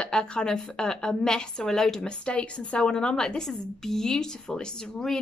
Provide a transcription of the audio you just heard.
a kind of a mess or a load of mistakes and so on. And I'm like, this is beautiful. This is really,